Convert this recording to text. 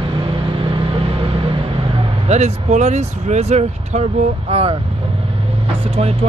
That is Polaris RZR Turbo R. It's a 2020.